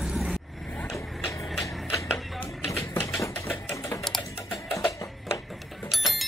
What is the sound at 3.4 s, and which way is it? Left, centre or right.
Sewing machine, left.